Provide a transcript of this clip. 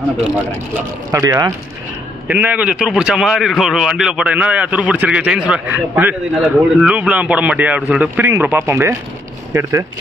நானும் இப்போ பார்க்குறேன். அப்படியா? என்ன கொஞ்சம் துரு பிடிச்ச மாதிரி இருக்கும் ஒரு வண்டியில் போட்டால். என்ன துரு பிடிச்சிருக்கு, செயின்ஸ் இது லூப்லாம் போட மாட்டியா அப்படின்னு சொல்லிட்டு பிரிங்க ப்ரோ, பார்ப்போம் அப்படியே எடுத்து.